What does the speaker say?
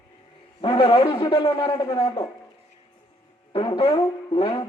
దీంట్లో రౌడీ షీటర్లు ఉన్నారంట మీ దాంట్లో. 10 to 9.